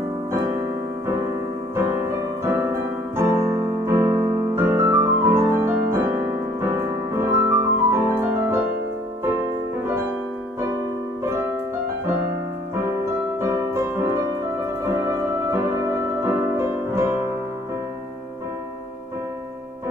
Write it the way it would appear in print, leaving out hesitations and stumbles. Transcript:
(no speech)